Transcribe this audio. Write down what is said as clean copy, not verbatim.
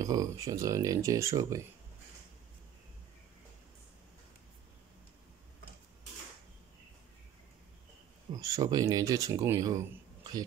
后选择连接设备。设备连接成功以后，可以。